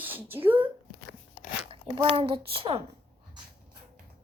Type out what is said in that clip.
이번에도 춤.